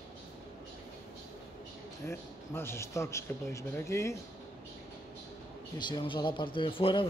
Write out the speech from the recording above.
Más stocks que podéis ver aquí. Y si vamos a la parte de fuera,